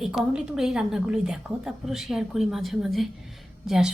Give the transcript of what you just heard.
এই কমনলি তোমরা এই রান্নাগুলোই দেখো, তারপরেও শেয়ার করি মাঝে মাঝে যে।